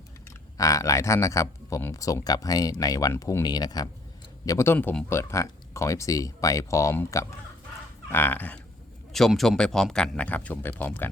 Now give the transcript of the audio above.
หลายท่านนะครับ ผมส่งกลับให้ในวันพรุ่งนี้นะครับ เดี๋ยวเบื้องต้นผมเปิดพระของ FC ไปพร้อมกับ ชมไปพร้อมกันนะครับ ชมไปพร้อมกัน